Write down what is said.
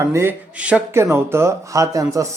आणणे शक्य नव्हतं, हा त्यांचा.